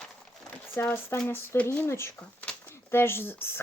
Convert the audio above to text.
Це остання сторіночка. Теж з